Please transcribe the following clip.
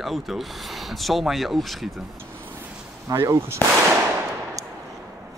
Auto en het zal maar in je oog schieten. Naar je ogen schieten.